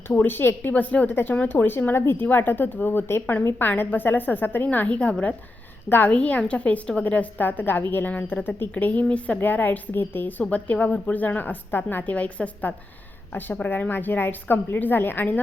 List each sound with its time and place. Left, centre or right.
0.1 s a woman's voice: left